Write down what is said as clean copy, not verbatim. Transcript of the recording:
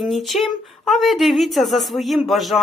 Нічим, а ви дивіться за своїм бажанням.